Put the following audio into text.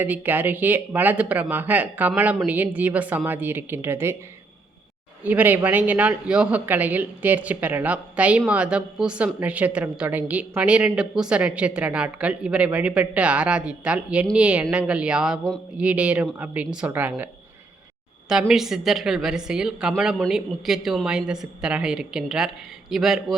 நதிக்கு அருகே வலதுபுறமாக கமலமுனியின் ஜீவ சமாதி இருக்கின்றது. இவரை வணங்கினால் யோகக்கலையில் தேர்ச்சி பெறலாம். தை மாதம் பூசம் நட்சத்திரம் தொடங்கி 12 பூச நட்சத்திர நாட்கள் இவரை வழிபட்டு ஆராதித்தால் எண்ணிய எண்ணங்கள் யாவும் ஈடேறும் அப்படின்னு சொல்கிறாங்க. தமிழ் சித்தர்கள் வரிசையில் கமலமுனி முக்கியத்துவம் வாய்ந்த சித்தராக இருக்கின்றார். இவர்.